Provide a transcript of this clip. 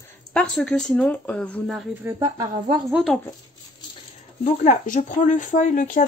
Parce que sinon, vous n'arriverez pas à avoir vos tampons. Donc là, je prends le foil qu'il y a.